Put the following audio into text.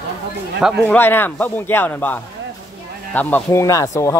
ผักบุ้งลอยน้ำ ผักบุ้งแก้วนั่นบ่ ตำบักหุ่งหน้าโซเฮา